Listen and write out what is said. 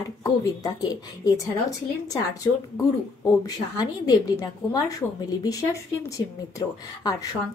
গোবিন্দাকে। এছাড়াও ছিলেন চারজন গুরু ওম সাহানি, দেবলীনা কুমার, সৌমিলি বিশ্বাস, রিমঝিম মিত্র। আর।